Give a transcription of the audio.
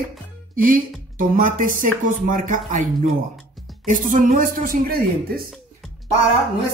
Y tomates secos marca Ainhoa. Estos son nuestros ingredientes para nuestra.